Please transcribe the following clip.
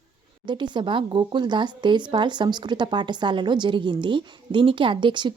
మొదటి సభ గోకుల్ దాస్ తేజ్పాల్ సంస్కృత పాఠశాలలో జరిగింది. దీనికి అధ్యక్షత.